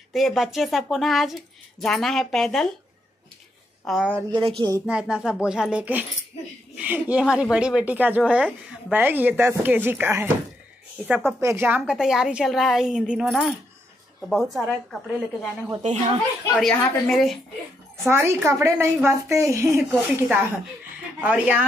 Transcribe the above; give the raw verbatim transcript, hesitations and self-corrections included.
तो ये बच्चे सबको ना आज जाना है पैदल। और ये देखिए इतना इतना सा बोझा लेके ये हमारी बड़ी बेटी का जो है बैग, ये दस के जी का है। ये सबका एग्जाम का तैयारी चल रहा है इन दिनों ना, तो बहुत सारा कपड़े लेके जाने होते हैं। और यहाँ पे मेरे सॉरी कपड़े नहीं बसते, कॉपी किताब। और यहाँ।